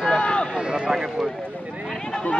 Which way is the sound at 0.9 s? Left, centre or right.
Centre.